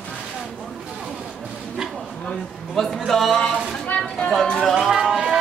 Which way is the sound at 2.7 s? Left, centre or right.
Centre.